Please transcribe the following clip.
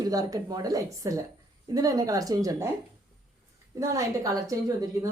Churidar cut model XL. ഇതിന് തന്നെ colour change ഉണ്ടേ. ഇതാണ് അതിന്റെ കളർ ചേഞ്ച് വന്നിരിക്കുന്നത്.